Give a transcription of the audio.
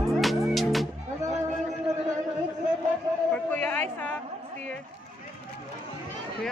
For Kuya Isaac, here. Kuya.